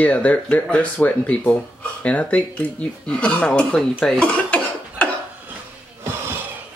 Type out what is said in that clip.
Yeah, they're sweating people, and I think that you might want to clean your face.